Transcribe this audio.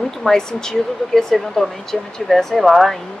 Muito mais sentido do que se eventualmente eu tiver, sei lá, em